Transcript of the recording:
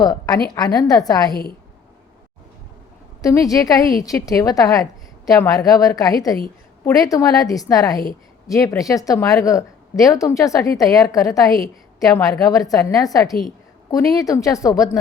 आणि आनंदाचा आहे. तुम्ही जे काही इच्छित ठेवत आहात त्या मार्गावर काहीतरी पुढे तुम्हाला दिसणार आहे. जे प्रशस्त मार्ग देव तुमच्यासाठी तयार करत आहे त्या मार्गावर चालण्यासाठी कुणीही तुमच्यासोबत.